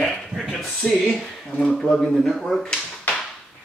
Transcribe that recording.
You can see, I'm going to plug in the network.